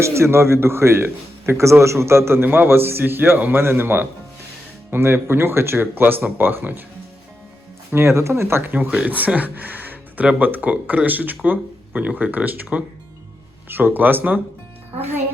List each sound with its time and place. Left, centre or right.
0.0 s a man's voice: right
7.9 s speech: right